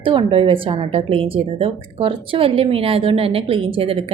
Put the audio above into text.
കൊണ്ടുപോയി വെച്ചാണ് കേട്ടോ ക്ലീൻ ചെയ്യുന്നത്. കുറച്ച് വലിയ മീനായതുകൊണ്ട് തന്നെ ക്ലീൻ ചെയ്തെടുക്കാൻ.